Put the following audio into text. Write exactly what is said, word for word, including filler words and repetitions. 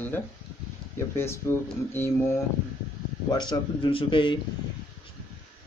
यो फेसबुक, इमो, वाट्सएप जुनसुकै।